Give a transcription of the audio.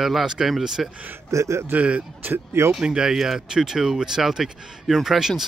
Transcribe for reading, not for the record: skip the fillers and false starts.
Last game of the opening day, 2-2 with Celtic. Your impressions?